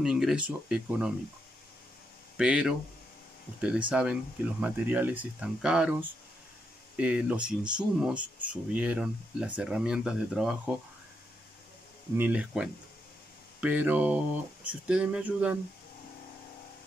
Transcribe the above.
Ingreso económico. Pero ustedes saben que los materiales están caros, los insumos subieron, las herramientas de trabajo ni les cuento. Pero si ustedes me ayudan,